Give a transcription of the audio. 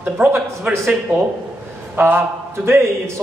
The product is very simple. Today it's